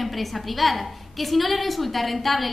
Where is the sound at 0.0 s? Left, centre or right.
Centre.